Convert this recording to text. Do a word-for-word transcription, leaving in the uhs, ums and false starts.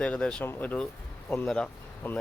ഏകദേശം ഒരു ഒന്നര ഒന്നേ.